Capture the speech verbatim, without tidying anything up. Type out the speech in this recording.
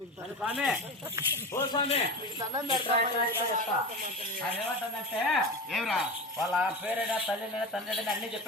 స్వామి, ఓ స్వామి, ఇట్రా, ఇట్రా, ఇట్రా చెప్తా. అదేమంటుందంటే ఏమిరా? వాళ్ళ పేరైనా తల్లినైనా తండ్రి అన్ని చెప్పా.